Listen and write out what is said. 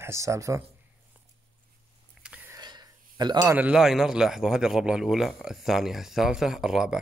السالفة. الآن ال liner، لاحظوا هذه الربلة الأولى، الثانية، الثالثة، الرابعة.